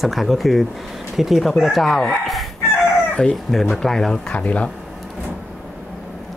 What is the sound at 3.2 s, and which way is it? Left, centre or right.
Speech, centre.